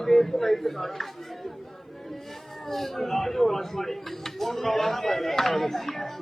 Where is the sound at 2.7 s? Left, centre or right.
Centre.